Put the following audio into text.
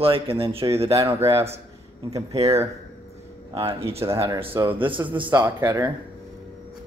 Like, and then show you the dyno graphs and compare each of the headers. So this is the stock header.